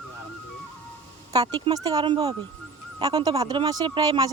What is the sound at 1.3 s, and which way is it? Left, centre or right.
Speech, centre.